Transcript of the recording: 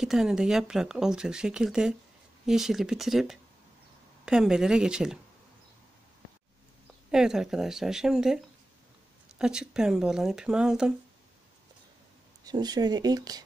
İki tane de yaprak olacak şekilde yeşili bitirip pembelere geçelim. Evet arkadaşlar, şimdi açık pembe olan ipimi aldım. Şimdi şöyle ilk